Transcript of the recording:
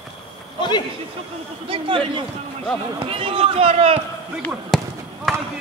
Dă-i tare în el! Bravo! Singur, Cioară! Dă-i gol!